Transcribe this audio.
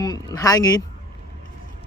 2000.